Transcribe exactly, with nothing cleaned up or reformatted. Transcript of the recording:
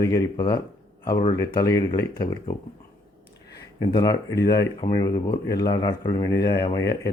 அதிகரிப்பதால் அவர்களுடைய தலையீடுகளை தவிர்க்கவும். இந்த நாள் எளிதாய் அமைவது போல் எல்லா நாட்களும் எளிதாய் அமைய.